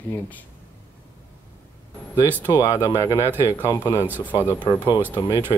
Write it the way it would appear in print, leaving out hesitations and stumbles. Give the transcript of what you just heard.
Inch. These two are the magnetic components for the proposed matrix.